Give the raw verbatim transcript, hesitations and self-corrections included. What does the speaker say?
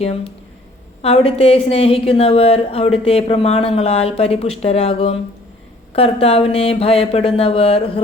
അവിടുത്തെ സ്നേഹിക്കുന്നവർ അവിടുത്തെ പ്രമാണങ്ങളാൽ പരിപുഷ്ടരാകും. കർത്താവിനെ ഭയപ്പെടുന്നവർ.